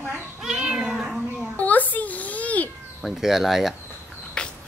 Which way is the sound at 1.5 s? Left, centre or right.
Left.